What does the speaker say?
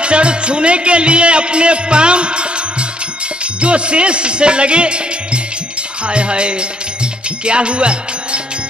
चरण छूने के लिए अपने पांव जो शेष से लगे, हाय हाय क्या हुआ।